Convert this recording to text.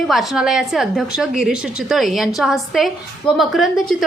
वाचनालयाचे अध्यक्ष गिरीश चितळे यांच्या हस्ते व मकरंद चितळे.